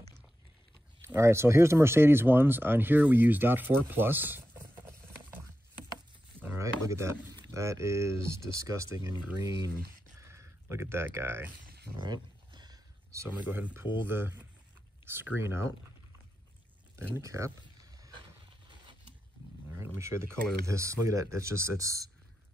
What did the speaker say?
All right, so here's the Mercedes ones. On here we use DOT 4 Plus. All right, look at that. That is disgusting and green. Look at that guy. All right, so I'm gonna go ahead and pull the screen out, then the cap. All right, let me show you the color of this. Look at that. It's